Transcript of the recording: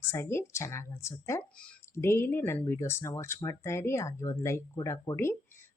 ಆಗಿ ಚೆನ್ನಾಗಿ ಅನಿಸುತ್ತೆ. ಡೈಲಿ ನನ್ನ ವೀಡಿಯೋಸ್ನ ವಾಚ್ ಮಾಡ್ತಾಯಿರಿ, ಹಾಗೆ ಒಂದು ಲೈಕ್ ಕೂಡ ಕೊಡಿ.